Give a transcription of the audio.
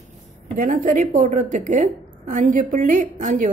தினசரி போடுறதுக்கு 5.5.